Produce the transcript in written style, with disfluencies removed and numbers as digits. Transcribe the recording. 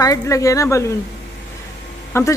White लगे ना balloon. हम तो।